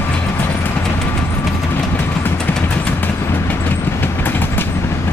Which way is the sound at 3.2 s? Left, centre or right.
Left.